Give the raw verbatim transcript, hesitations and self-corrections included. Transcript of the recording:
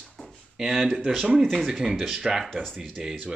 And there's so many things that can distract us these days with.